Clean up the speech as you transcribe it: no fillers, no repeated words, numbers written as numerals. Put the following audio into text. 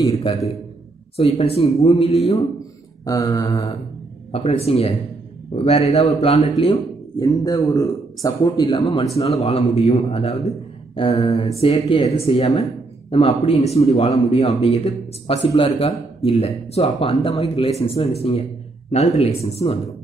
இருக்காது. ஸோ இப்போ என்ன செய்யுங்க, பூமியிலையும் அப்புறம் என்ன செய்யுங்க, வேறு ஏதாவது ஒரு பிளானட்லேயும் எந்த ஒரு சப்போர்ட் இல்லாமல் மனுஷனால் வாழ முடியும். அதாவது செயற்கையாக எதுவும் செய்யாமல் நம்ம அப்படி என்ன செய்ய முடியும், வாழ முடியும் அப்படிங்கிறது பாசிபிளாக இருக்கா? இல்லை. ஸோ அப்போ அந்த மாதிரி ரிலேஷன்ஸ்லாம் என்ன செய்யுங்க, நல் ரிலேஷன்ஸ்னு வந்துடும்.